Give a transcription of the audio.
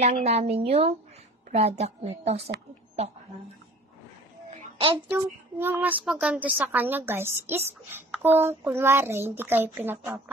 Lang namin yung product na to sa TikTok. And yung mas maganda sa kanya, guys, is kung kunwari hindi kayo pinapapa.